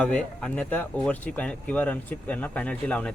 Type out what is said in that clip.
अन्यथा ओव्हरशिप किंवा रनशिप यांना पेनल्टी लावण्यात.